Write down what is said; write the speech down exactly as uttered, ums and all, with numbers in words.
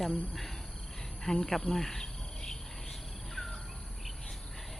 จำ หันกลับมา